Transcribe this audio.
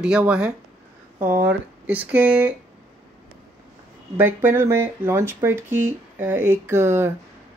दिया हुआ है और इसके बैक पैनल में लॉन्च पैड की एक।